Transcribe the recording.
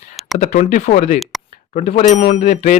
తర్వాత 24 ఇది 24 ఏముంటుంది?